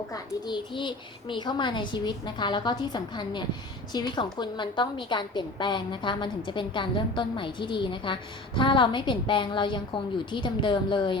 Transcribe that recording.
อกาสดีๆ ที่มีเข้ามาในชีวิตนะคะ แล้วก็ที่สำคัญเนี่ยชีวิตของคุณมันต้องมีการเปลี่ยนแปลงนะคะ มันถึงจะเป็นการเริ่มต้นใหม่ที่ดีนะคะ ถ้าเราไม่เปลี่ยนแปลงเรายังคงอยู่ที่เดิมๆเลย